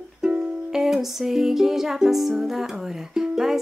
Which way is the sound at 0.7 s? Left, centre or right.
Centre.